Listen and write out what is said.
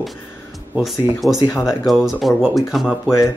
We'll see how that goes or what we come up with.